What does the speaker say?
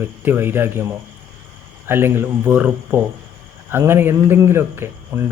വ്യക്തിവൈരാഗ്യമോ അല്ലെങ്കിൽ വെറുപ്പോ അങ്ങനെ എന്തെങ്കിലുമൊക്കെ.